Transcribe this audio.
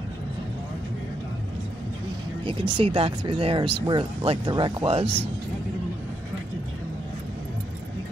You can see back through there is where like the wreck was.